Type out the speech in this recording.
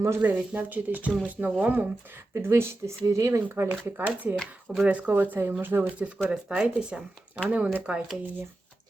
Можливість навчитись чомусь новому, підвищити свій рівень кваліфікації, обов'язково цією можливістю скористайтеся, а не уникайте її.